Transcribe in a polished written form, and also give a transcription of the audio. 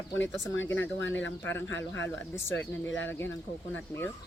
Po nito sa mga ginagawa nilang parang halo-halo at dessert na nilalagyan ng coconut milk.